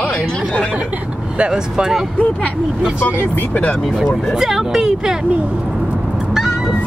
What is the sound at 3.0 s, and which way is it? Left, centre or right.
Speech, left.